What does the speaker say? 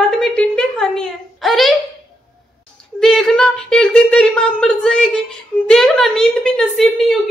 रात में टिंडे खानी है। अरे देखना एक दिन तेरी माँ मर जाएगी, देखना नींद भी नसीब नहीं होगी।